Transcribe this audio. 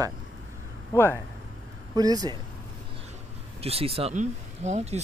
What? What? What is it? Do you see something? Huh? Do you